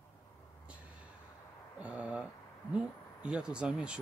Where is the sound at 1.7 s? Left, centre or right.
Centre.